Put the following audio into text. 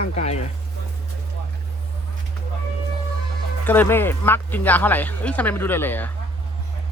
างกายไง ก็เลยไม่มักกินยาเท่าไหร่เอ้ยทำไมมันดูเลยๆอะ